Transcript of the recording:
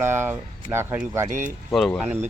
દાખલીયું કાઢી અને.